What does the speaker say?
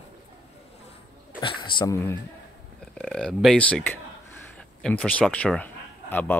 Some basic infrastructure about.